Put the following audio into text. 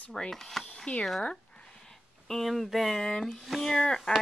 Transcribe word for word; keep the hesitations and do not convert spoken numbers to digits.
Right here. And then here I